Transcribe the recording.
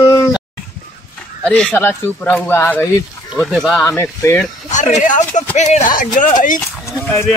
अरे साला चुप रहुआ, आ गई वो देबा आम एक पेड़। अरे अब तो पेड़ आ गई। अरे।